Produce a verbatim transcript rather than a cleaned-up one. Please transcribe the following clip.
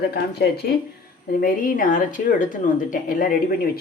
காமிச்சாச்சு. அதுமாரி நான் அரைச்சி எடுத்துன்னு வந்துட்டேன். எல்லாம் ரெடி பண்ணி வச்சு.